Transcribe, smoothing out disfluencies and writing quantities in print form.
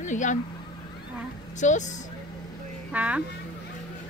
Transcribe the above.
Ano yan? Ha? Sauce? Ha?